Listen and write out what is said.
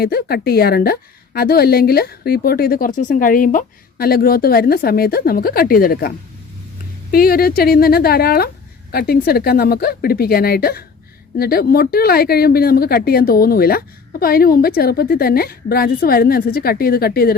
Cut ചെയ്യാറുണ്ട്. അതും അല്ലെങ്കിൽ റീപോർട്ട് ചെയ്ത് കുറച്ച് ദിവസം കഴിയുമ്പം നല്ല ഗ്രോത്ത് വരുന്ന സമയത്ത് നമുക്ക് കട്ട് ചെയ്തെടുക്കാം. ഈ ഒരു ചെടിയിൽ നിന്ന് തന്നെ ധാരാളം കട്ടിങ്സ് എടുക്കാം നമുക്ക് പിടിപ്പിക്കാനായിട്ട്. എന്നിട്ട് മൊട്ടുകളായി കഴിയുമ്പോൾ പിന്നെ നമുക്ക് കട്ട് ചെയ്യാൻ തോന്നൂല. അപ്പോൾ അതിന് മുമ്പ് ചെറുപ്പത്തിൽ തന്നെ ബ്രാഞ്ചസ് വരുന്നതനുസരിച്ച് കട്ട് ചെയ്ത്.